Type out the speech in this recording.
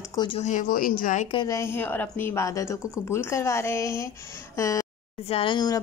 को जो है वो इंजॉय कर रहे हैं और अपनी इबादतों को कबूल करवा रहे हैं। ज़ारा नूर।